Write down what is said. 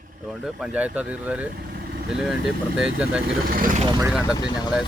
അതുകൊണ്ട് പഞ്ചായത്ത് അധികൃതർ ഇതിനു വേണ്ടി പ്രത്യേകിച്ച് എന്തെങ്കിലും ഒരു പോംവഴി കണ്ടെത്തി ഞങ്ങളെ.